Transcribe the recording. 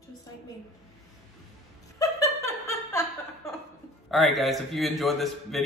Just like me. All right, guys, if you enjoyed this video,